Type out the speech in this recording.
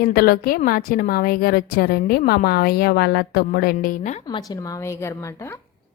ఇంతలోకి మా చిన్న మావయ్య గారు వచ్చారండి. మా మావయ్య వాళ్ళ తమ్ముడండి ఈయన, మా చిన్న మావయ్య గారు అన్నమాట.